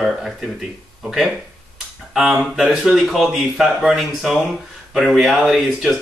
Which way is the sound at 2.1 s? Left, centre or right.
Centre.